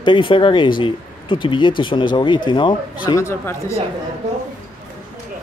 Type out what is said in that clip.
Per i ferraresi tutti i biglietti sono esauriti, no? La maggior parte sì.